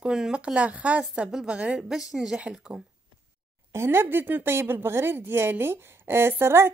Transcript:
تكون مقلة خاصة بالبغرير باش ينجح لكم. هنا بديت نطيب البغرير ديالي. سرعت.